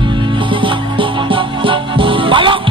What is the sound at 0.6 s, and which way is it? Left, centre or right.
Music, centre.